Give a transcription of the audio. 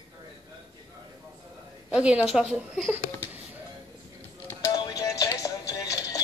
Ok, non, je pense ça.